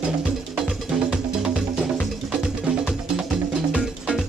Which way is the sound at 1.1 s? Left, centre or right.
Centre.